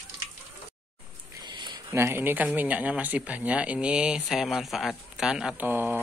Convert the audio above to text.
Nah, ini kan minyaknya masih banyak. Ini saya manfaatkan atau